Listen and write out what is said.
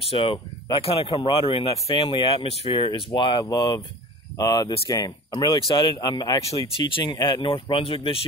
So that kind of camaraderie and that family atmosphere is why I love this game. I'm really excited. I'm actually teaching at North Brunswick this